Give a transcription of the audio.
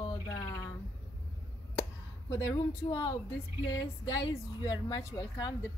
For the room tour of this place. Guys, you are much welcome. The